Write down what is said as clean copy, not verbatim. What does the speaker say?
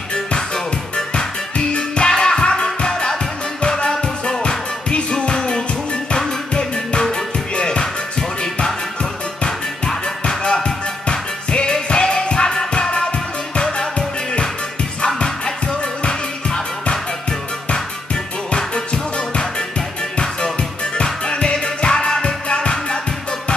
없어. 이 자라 한 자라 돌아보소. 미수 중골 백로주에 소리만 걸고 나려보라. 세세 삼자라 돌아보니 삼팔선이 가로막혀 부모 천하를 달려서 내 자라 내 자라 나들고.